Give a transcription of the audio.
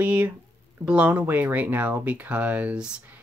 Blown away right now because